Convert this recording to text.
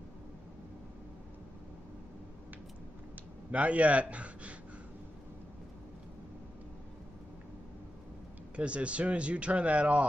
Not yet. Because as soon as you turn that off,